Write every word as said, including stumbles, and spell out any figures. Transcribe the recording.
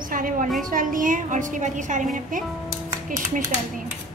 सारे वॉलनट्स डाल दिए हैं और उसके बाद ये सारे मैंने अपने किशमिश डाल दिए हैं।